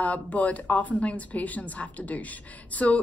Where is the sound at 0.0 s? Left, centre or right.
Left.